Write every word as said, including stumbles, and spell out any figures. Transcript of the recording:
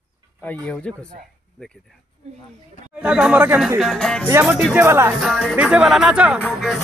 ଆଉ ଇଏ ହେଉଛି ଖୁସି, ଦେଖିଦିଅ। ଏଇଟା ଆମର କେମିତି, ଇଏ ଆମ ଡିଜେ ବାଲା, ଡିଜେ ବାଲା ନାଚ।